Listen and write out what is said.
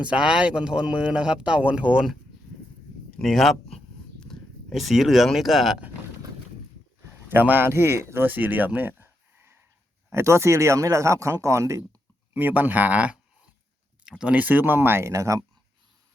ซ้าย control มือนะครับ เต้า control นี่ครับ ไอ้สีเหลืองนี่ก็ จะมาที่ตัวสี่เหลี่ยมเนี่ย ไอ้ตัวสี่เหลี่ยมนี่แหละครับ ครั้งก่อนที่มีปัญหา ตัวนี้ซื้อมาใหม่นะครับ